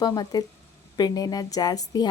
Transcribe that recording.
ಮತ್ತು ಬೆಣ್ಣೆನ ಜಾಸ್ತಿ.